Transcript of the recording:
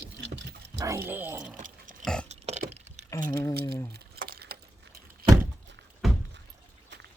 Ailing.